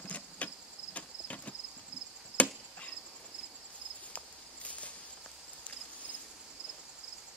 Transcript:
(no speech)